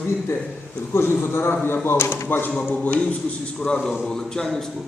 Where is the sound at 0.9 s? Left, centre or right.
Left.